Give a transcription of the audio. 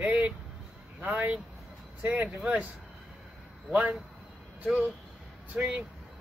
8, 9, 10. Reverse. 1, 2, 3.